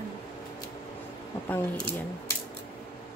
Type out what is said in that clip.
Mapanghi yan.